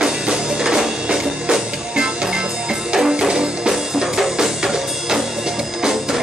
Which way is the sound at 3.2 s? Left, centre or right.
Centre.